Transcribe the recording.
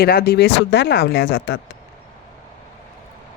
13 दिवेसुद्धा लावल्या जातात.